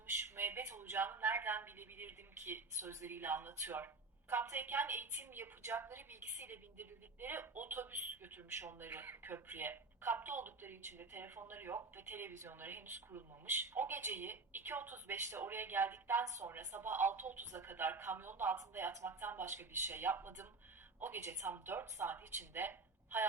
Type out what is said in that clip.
Müebbet olacağını nereden bilebilirdim ki sözleriyle anlatıyor. Kamptayken eğitim yapacakları bilgisiyle bindirildikleri otobüs götürmüş onları köprüye. Kampta oldukları için de telefonları yok ve televizyonları henüz kurulmamış. O geceyi 2.35'te oraya geldikten sonra sabah 6.30'a kadar kamyonun altında yatmaktan başka bir şey yapmadım. O gece tam 4 saat içinde